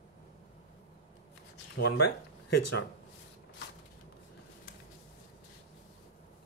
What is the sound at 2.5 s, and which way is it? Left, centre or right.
Speech, left.